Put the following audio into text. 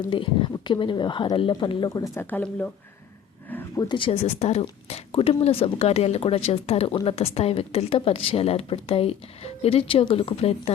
ముఖ్యమైన వ్యవహారాల్లో పనుల్లో కూడా సకాలంలో పూర్తి చేసేస్తారు. కుటుంబంలో శుభకార్యాలు కూడా చేస్తారు. ఉన్నత స్థాయి వ్యక్తులతో పరిచయాలు ఏర్పడతాయి. నిరుద్యోగులకు ప్రయత్నాలు.